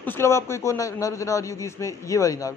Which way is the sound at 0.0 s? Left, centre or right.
Centre.